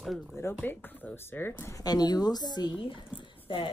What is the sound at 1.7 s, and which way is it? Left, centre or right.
Speech, left.